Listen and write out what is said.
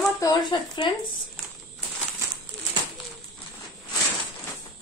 మా third shirt friends.